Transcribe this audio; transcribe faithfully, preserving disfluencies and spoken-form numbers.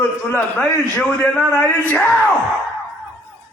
तुला नाही जेवू देणार आई जेव.